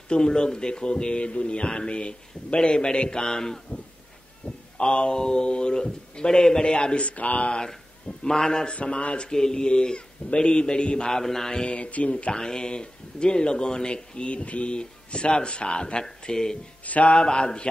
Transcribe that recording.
तुम लोग देखोगे दुनिया में बड़े बड़े काम और बड़े बड़े आविष्कार, मानव समाज के लिए बड़ी बड़ी भावनाएं, चिंताएं जिन लोगों ने की थी, सब साधक थे, सब।